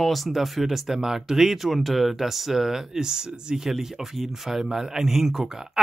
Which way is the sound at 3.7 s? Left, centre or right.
Centre.